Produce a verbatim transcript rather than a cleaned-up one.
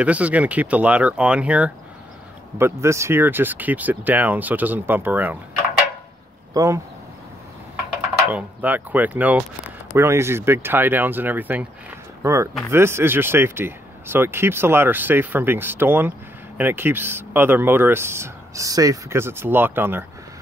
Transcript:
This is gonna keep the ladder on here, but this here just keeps it down so it doesn't bump around. Boom. Boom. That quick. No, we don't use these big tie downs and everything. Remember, this is your safety. So it keeps the ladder safe from being stolen, and it keeps other motorists safe because it's locked on there.